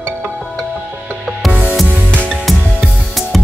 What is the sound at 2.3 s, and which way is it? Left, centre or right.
Music, centre.